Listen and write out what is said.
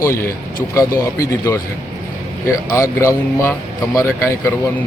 લોકોએ ચુકાદો આપી દીધો છે કે આ ગ્રાઉન્ડમાં તમારે કાંઈ કરવાનું.